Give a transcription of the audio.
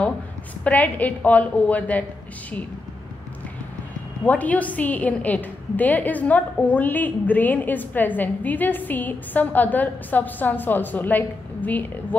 Spread it all over that sheet. What you see in it, there is not only grain is present, we will see some other substance also, like